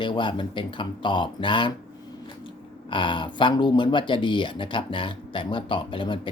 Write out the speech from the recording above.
รียกว่ามันเป็นคำตอบนะ ฟังดูเหมือนว่าจะดีนะครับนะแต่เมื่อตอบไปแล้วมันเป็น